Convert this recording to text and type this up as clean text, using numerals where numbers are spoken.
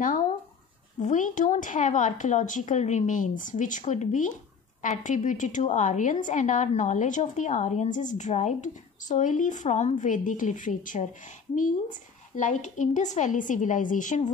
Now, we don't have archaeological remains which could be attributed to Aryans, and our knowledge of the Aryans is derived solely from Vedic literature. Means, like Indus Valley civilization,